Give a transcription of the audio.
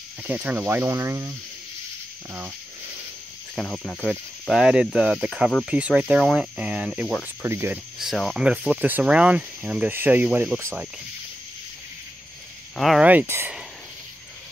I can't turn the light on or anything. Oh, I was kind of hoping I could. But I added the cover piece right there on it, and it works pretty good. So I'm going to flip this around, and I'm going to show you what it looks like. All right.